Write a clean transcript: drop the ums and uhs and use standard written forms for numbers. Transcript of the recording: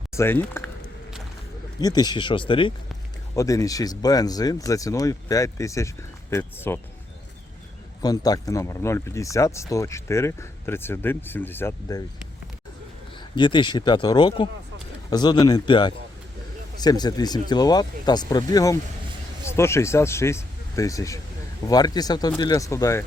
Сценік. 2006 рік, 1,6 бензин за ціною 5500. Контактний номер 050 104 31 79. 2005 року з 1,5 78 кВт та з пробігом 166 тисяч. Вартість автомобіля складає